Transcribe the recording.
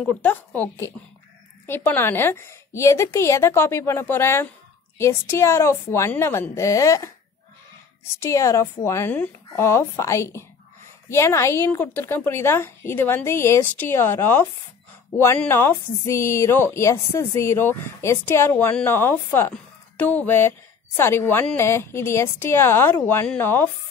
கொடுத்தா ஓகே. இப்போ நான் எதுக்கு எதை காப்பி பண்ண போகிறேன்? எஸ்டிஆர் ஆஃப் ஒன்னை வந்து STR of one of i. ஏன் ஐன்னு கொடுத்துருக்கேன், புரியுதா? இது வந்து STR of one of zero, S zero, STR one of two, sorry, ஒன்று. இது STR one of.